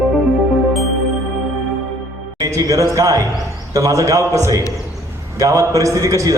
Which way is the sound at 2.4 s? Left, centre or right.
Right.